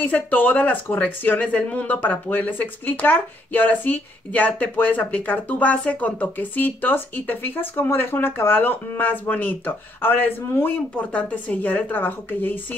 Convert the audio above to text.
Hice todas las correcciones del mundo para poderles explicar y ahora sí ya te puedes aplicar tu base con toquecitos y te fijas cómo deja un acabado más bonito. Ahora es muy importante sellar el trabajo que ya hiciste.